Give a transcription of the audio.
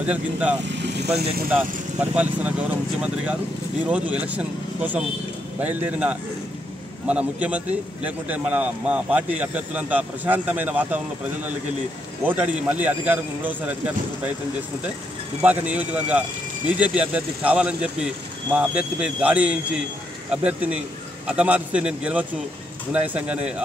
ప్రజలకు ఇంత ఇబ్బంది లేకుండా పరిపాలిస్తున్న గౌరవ ముఖ్యమంత్రి గారు ఈరోజు ఎలక్షన్ కోసం బయలుదేరిన మన ముఖ్యమంత్రి లేకుంటే మా పార్టీ అభ్యర్థులంతా ప్రశాంతమైన వాతావరణంలో ప్రజలకి వెళ్ళి ఓటు అడిగి మళ్ళీ అధికారం మూడవసారి అధికారం ప్రయత్నం చేసుకుంటే దుబ్బాక నియోజకవర్గ బీజేపీ అభ్యర్థి కావాలని చెప్పి మా అభ్యర్థిపై దాడి చేయించి అభ్యర్థిని హతమారిస్తే నేను గెలవచ్చు సునాయాసంగానే.